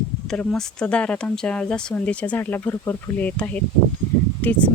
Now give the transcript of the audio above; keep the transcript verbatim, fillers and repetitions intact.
तर मस्त दारात आमच्या जास्वंदीच्या झाडाला भरपूर फुले येत आहेत. तीच.